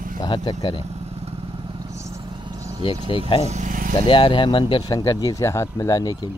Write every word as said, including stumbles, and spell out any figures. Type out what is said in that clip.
कहाँ तक करें? एक से एक है, चले आ रहे हैं मंदिर शंकर जी से हाथ मिलाने के लिए।